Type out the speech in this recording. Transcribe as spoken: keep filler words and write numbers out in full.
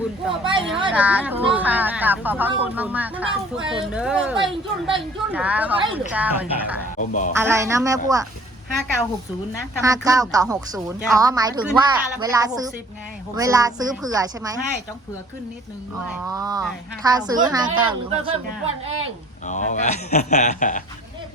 สาธุค่ะกราบขอบพระคุณมากๆค่ะ ทุกคนเด้อ จ้าขอบคุณจ้าสวัสดีค่ะ เขาบอก อะไรนะแม่พวก ห้าเก้าหกศูนย์นะ ห้าเก้ากับหกศูนย์อ๋อหมายถึงว่าเวลาซื้อ ไง เวลาซื้อเผื่อใช่ไหม ใช่ต้องเผื่อขึ้นนิดนึงด้วย อ๋อ ถ้าซื้อห้าเก้าหรือหกศูนย์ อ๋อ